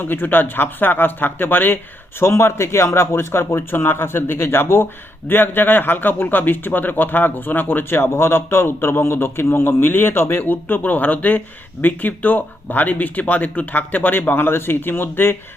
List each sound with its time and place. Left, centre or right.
0.0 s a man's voice: left